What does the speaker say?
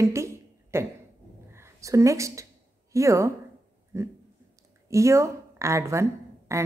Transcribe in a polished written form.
2010. So next here year add 1 and.